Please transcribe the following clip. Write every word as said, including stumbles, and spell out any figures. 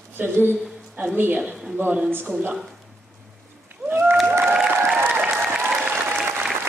För vi är mer än bara en skola.